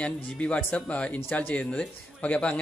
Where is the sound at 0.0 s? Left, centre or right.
Left.